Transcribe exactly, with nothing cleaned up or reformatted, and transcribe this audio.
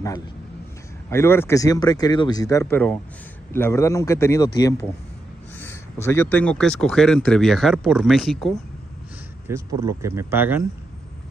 Hay lugares que siempre he querido visitar, pero la verdad nunca he tenido tiempo. O sea, yo tengo que escoger entre viajar por México, que es por lo que me pagan,